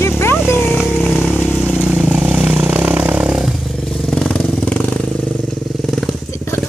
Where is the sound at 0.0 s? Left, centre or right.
Left.